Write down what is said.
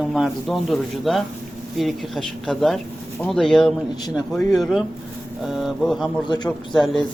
Vardı dondurucuda 1-2 kaşık kadar. Onu da yağımın içine koyuyorum. Bu hamurda çok güzel lezzet.